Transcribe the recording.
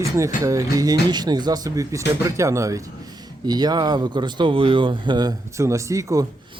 Різних гігієнічних засобів після бриття навіть. І я використовую цю настійку.